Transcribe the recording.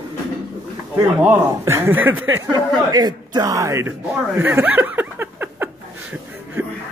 Take them all off, man. It died.